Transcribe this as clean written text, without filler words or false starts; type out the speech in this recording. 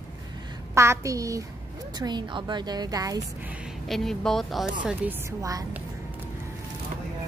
Potty train over there, guys. And we bought also this one.